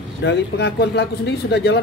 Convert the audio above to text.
Dari pengakuan pelaku sendiri sudah jalan.